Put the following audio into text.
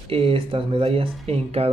estas medallas en cada